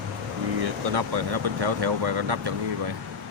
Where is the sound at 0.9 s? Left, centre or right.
Right.